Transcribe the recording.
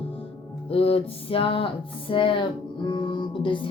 Це буде.